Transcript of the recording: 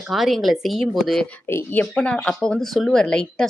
காரியங்களை செய்யும்போது எப்போனா அப்போ வந்து சொல்லுவார், லைட்டாக.